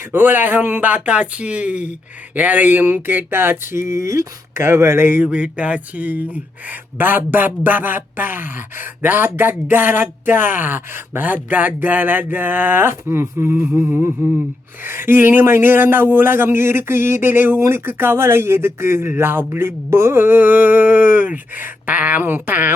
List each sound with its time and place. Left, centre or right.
0.1 s speech: right
1.0 s speech: right
4.6 s speech: right
5.0 s speech: right
5.3 s speech: right
12.9 s speech: right